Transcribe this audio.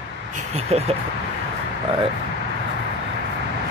All right.